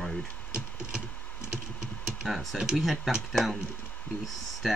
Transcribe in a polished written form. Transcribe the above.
Road. So if we head back down the